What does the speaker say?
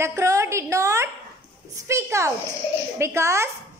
The crow did not speak out because